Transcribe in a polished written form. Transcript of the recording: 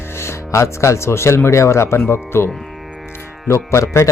आजकाल सोशल मीडियावर आपण बघतो, लोक परफेक्ट.